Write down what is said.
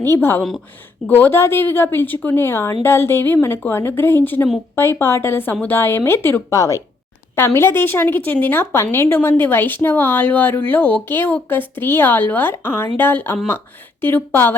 భావము. గోదాదేవిగా పిలుచుకునే ఆండాల్దేవి మనకు అనుగ్రహించిన 30 పాటల సముదాయమే తిరుప్పావై. తమిళ దేశానికి చెందిన 12 మంది వైష్ణవ ఆళ్వారుల్లో ఒకే ఒక్క స్త్రీ ఆళ్వార్ ఆండాల్ అమ్మ తిరుప్పావై.